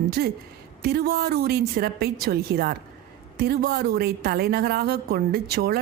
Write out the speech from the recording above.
என்று திருவாரூரின் சிறப்பைச் சொல்கிறார். திருவாரூரை தலைநகராக கொண்டு சோழ